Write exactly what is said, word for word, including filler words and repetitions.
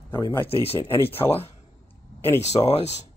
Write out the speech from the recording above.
Now we make these in any colour, any size.